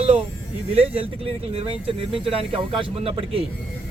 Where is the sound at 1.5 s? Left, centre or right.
Right.